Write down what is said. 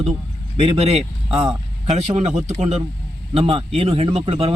ಬೇರೆ ಬೇರೆ ಆ ಕಳಶವನ್ನು ಹೊತ್ತುಕೊಂಡರು ನಮ್ಮ ಏನು ಹೆಣ್ಮಕ್ಳು ಬರುವ.